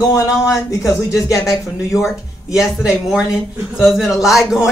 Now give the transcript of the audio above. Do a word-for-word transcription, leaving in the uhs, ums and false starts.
Going on because we just got back from New York yesterday morning, so it's been a lot going.